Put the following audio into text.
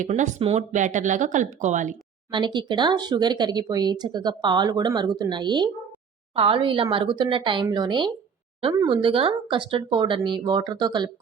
లేకుండా smooth batter లాగా కలుపుకోవాలి. మనకి ఇక్కడ షుగర్ కరిగిపోయి చక్కగా పాలు కూడా మరుగుతున్నాయి. పాలు ఇలా మరుగుతున్న టైంలోనే మనం ముందుగా కస్టర్డ్ పౌడర్ని వాటర్తో కలుపుకొని.